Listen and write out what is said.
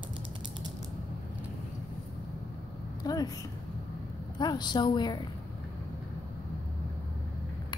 That was so weird.